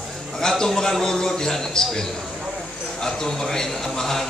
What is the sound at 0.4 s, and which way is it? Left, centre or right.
A man's voice, centre.